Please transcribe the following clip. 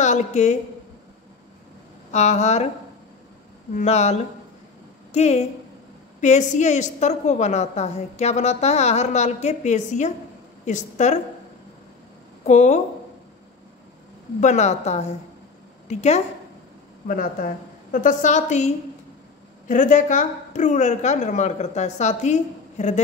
नाल के आहार नाल के पेशीय स्तर को बनाता है। क्या बनाता है? आहार नाल के पेशीय स्तर को बनाता है, ठीक है, बनाता है। तथा साथ ही हृदय का प्लूरल का निर्माण करता है, साथ ही हृदय।